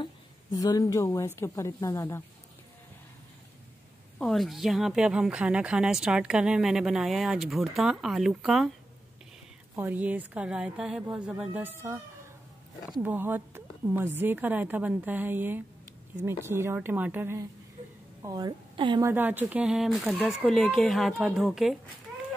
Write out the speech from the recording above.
जुल्म जो हुआ है इसके ऊपर इतना ज़्यादा। और यहाँ पे अब हम खाना खाना स्टार्ट कर रहे हैं। मैंने बनाया है आज भुर्ता आलू का, और ये इसका रायता है, बहुत ज़बरदस्त सा, बहुत मज़े का रायता बनता है ये। इसमें खीरा और टमाटर है। और अहमद आ चुके हैं मुकद्दस को लेके, हाथ वाथ धो के।